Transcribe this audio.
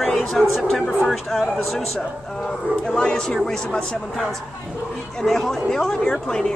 Rays on September 1st out of Azusa. Elias here weighs about 7 pounds, and they all have airplane.